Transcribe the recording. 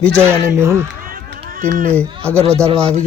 વિજય અને મેહુલ ટીમને આગળ વધારવા આવી.